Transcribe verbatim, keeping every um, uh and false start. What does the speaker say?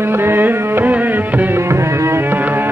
लेते हैं।